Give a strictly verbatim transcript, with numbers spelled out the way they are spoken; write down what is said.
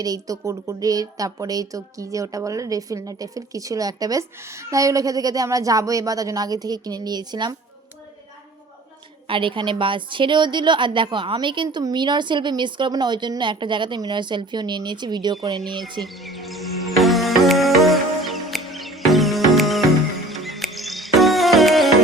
এই তো কুরকুরে, তারপরে এই তো কী যে ওটা বলে রেফিল না টেফিল কী ছিল একটা, বেশ তাই ওগুলো খেতে খেতে আমরা যাবো এবার, তার জন্য আগে থেকে কিনে নিয়েছিলাম। আর এখানে বাস ছেড়েও দিল। আর দেখো আমি কিন্তু mirror selfie miss করবো না, ওই জন্য একটা জায়গাতে মিরর সেলফিও নিয়ে নিয়েছি, ভিডিও করে নিয়েছি।